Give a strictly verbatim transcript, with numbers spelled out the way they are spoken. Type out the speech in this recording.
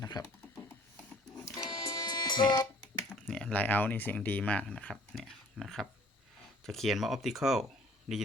นะครับ เนี่ย เนี่ย line out นี่เสียงดีมากนะครับ เนี่ยนะครับ จะเขียนว่า optical.